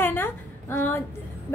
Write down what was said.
है ना।